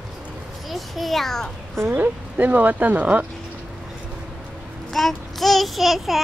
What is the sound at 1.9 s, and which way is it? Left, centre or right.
Child singing, right.